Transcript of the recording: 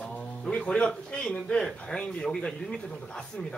여기 거리가 꽤 있는데 다행인 게 여기가 1m 정도 낮습니다.